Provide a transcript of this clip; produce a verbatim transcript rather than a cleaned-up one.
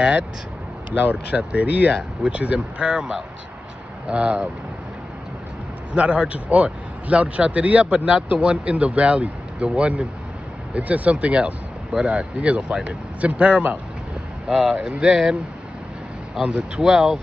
At La Horchateria, which is in Paramount. Um, it's not hard to, oh, La Horchateria, but not the one in the valley. The one, in, it says something else, but uh, you guys will find it. It's in Paramount. Uh, and then on the twelfth,